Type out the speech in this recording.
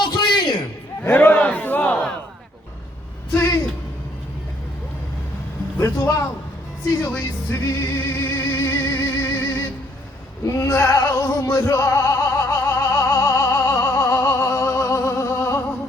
Україні! Героям слава! Ти врятував цілий світ, не вмирай.